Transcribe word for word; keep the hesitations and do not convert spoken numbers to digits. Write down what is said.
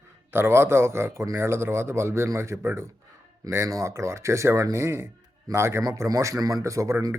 తర్వాత ఒక కొన్నేళ్ల తర్వాత బల్బీర్ నాకు చెప్పాడు, నేను అక్కడ వర్క్ చేసేవాడిని, నాకేమో ప్రమోషన్ ఇమ్మంటే సూపరింటెండెంట్.